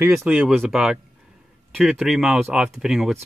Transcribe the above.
Previously, it was about 2 to 3 miles off depending on what